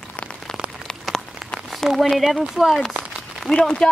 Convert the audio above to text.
So when it ever floods, we don't die.